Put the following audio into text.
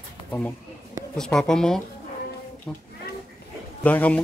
Papa mo. Tapos papa mo. Dahil ka mo.